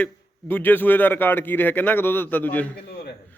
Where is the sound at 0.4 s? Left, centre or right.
Left.